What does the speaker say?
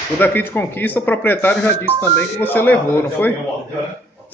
O daqui de Conquista, o proprietário já disse também que você levou, não foi?